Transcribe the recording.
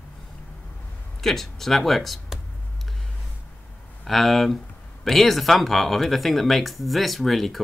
Good, so that works. But here's the fun part of it, the thing that makes this really cool.